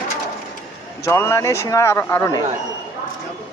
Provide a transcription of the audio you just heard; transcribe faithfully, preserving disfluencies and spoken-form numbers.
জল না নিয়ে সিঙ্গারা আরো আরও নেই।